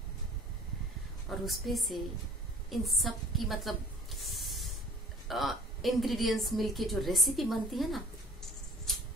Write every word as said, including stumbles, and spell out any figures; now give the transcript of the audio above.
और उस पे से इन सब की मतलब इंग्रेडिएंट्स मिलके जो रेसिपी बनती है ना।